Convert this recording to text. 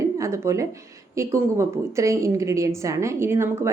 അതുപോലെ ഈ കുങ്കുമപ്പൂ, ഇത്രയും ഇൻഗ്രീഡിയൻസ് ആണ്. ഇനി നമുക്ക്